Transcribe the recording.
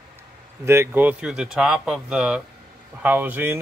that go through the top of the housing.